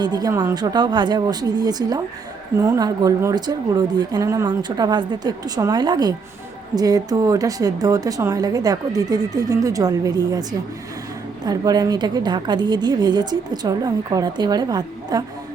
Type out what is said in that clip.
এদিকে মাংসটাও ভাজা বসিয়ে দিয়েছিলাম নুন আর গোলমরিচের গুঁড়ো দিয়ে, কেননা মাংসটা ভাজতে তো একটু সময় লাগে, যেহেতু ওটা সেদ্ধ হতে সময় লাগে। দেখো দিতে দিতেই কিন্তু জল বেরিয়ে গেছে। তারপরে আমি এটাকে ঢাকা দিয়ে দিয়ে ভেজেছি। তো চলো আমি কড়াতে এবারে ভাতটা